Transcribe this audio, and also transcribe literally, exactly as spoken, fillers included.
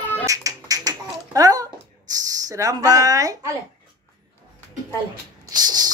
હા, રામભાઈ. હાલે હાલે.